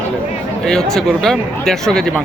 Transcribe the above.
এই হচ্ছে গরুটা, 150 কেজি মাংস।